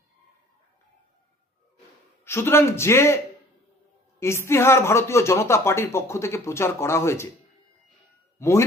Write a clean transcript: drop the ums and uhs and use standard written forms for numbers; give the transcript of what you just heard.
সুতরাং যে ইশতেহার ভারতীয় জনতা পার্টির পক্ষ থেকে প্রচার করা হয়েছে, মহিলা।